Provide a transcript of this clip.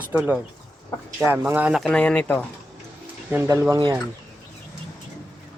Tulog. Yan, mga anak na yan ito. Yung dalawang yan.